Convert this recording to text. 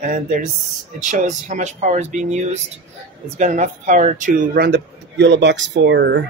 And it shows how much power is being used. It's got enough power to run the YoloBox for